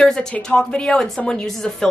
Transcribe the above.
There's a TikTok video and someone uses a filter.